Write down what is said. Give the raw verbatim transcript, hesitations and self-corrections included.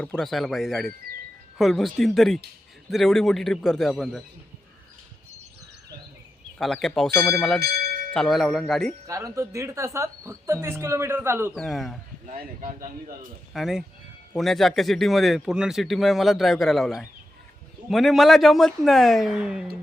भरपूर असायला पाहिजे गाडीत, ऑलमोस्ट तीन तरी, जर एवढी मोठी ट्रिप करतोय आपण तर. काल अख्ख्या पावसामध्ये मला चालवायला लावलं ना गाडी. कारण तो दीड तासात फक्त तीस किलोमीटर चालवतो. हां. नाही नाही, काल चांगली चालू. आणि पुण्याच्या अख्ख्या सिटीमध्ये, पूर्ण सिटीमध्ये मला ड्राईव्ह करायला लावला आहे. म्हणे मला जमत नाही.